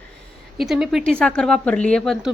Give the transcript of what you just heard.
इथे मी पिठी साखर वापरली आहे, पण तुम्ही.